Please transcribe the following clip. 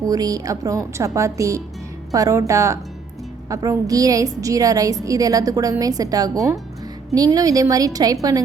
பூரி, அப்புறம் சப்பாத்தி, பரோட்டா, அப்புறம் key rice, jeera rice, இது எல்லாத்துக்கூடவுமே செட் ஆகும். நீங்களும் இதே மாதிரி ட்ரை பண்ணுங்கள்.